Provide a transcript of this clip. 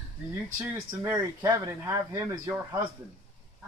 Do you choose to marry Kevin and have him as your husband?